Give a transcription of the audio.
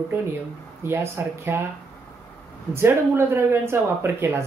Plutonium यासारख्या जड मूलद्रव्यांचा वापर केला.